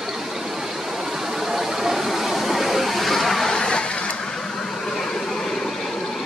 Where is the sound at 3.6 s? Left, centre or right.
Left.